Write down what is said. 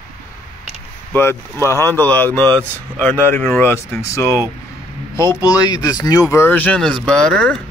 But my Honda lug nuts are not even rusting, so hopefully this new version is better.